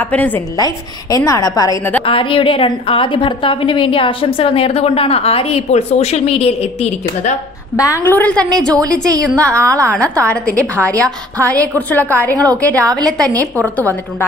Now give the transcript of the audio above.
Happiness in life എന്നാണ് പറയുന്നത്. ആര്യയുടെ ആദ്യ ഭർത്താവിന് വേണ്ടി ആശംസകൾ നേർന്നുകൊണ്ടാണ് ആര്യ ഇപ്പോൾ സോഷ്യൽ മീഡിയയിൽ എത്തിയിരിക്കുന്നത്. ബാംഗ്ലൂരിൽ തന്നെ ജോലി ചെയ്യുന്ന ആളാണ് താരത്തിന്റെ ഭാര്യ. ഭാര്യയെക്കുറിച്ചുള്ള കാര്യങ്ങളൊക്കെ രാവിലെ തന്നെ പുറത്തു വന്നിട്ടുണ്ട്.